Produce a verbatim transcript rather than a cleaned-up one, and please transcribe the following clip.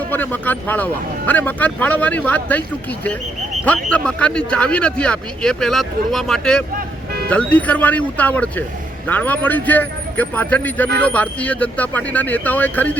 લોકોને મકાન ફાળવવા અને મકાન ફાળવવાની વાત થઈ ચૂકી છે, ફક્ત મકાનની ચાવી નથી આપી. એ પહેલા તોડવા માટે જલ્દી કરવાની ઉતાવળ છે. જાણવા મળ્યું છે કે પાછળની જમીનો ભારતીય જનતા પાર્ટીના નેતાઓએ ખરીદી.